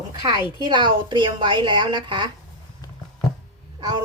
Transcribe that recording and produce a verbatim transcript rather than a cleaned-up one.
ไข่ที่เราเตรียมไว้แล้วนะคะ เอา